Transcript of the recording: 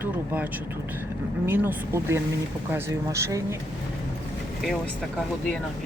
Бачу тут -1 мені показує в машині. І ось така година.